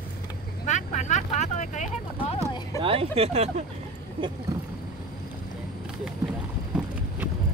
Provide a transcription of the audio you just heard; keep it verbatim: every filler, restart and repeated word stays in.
Mát khoản mát quá, tôi cấy hết một bó rồi. Đấy.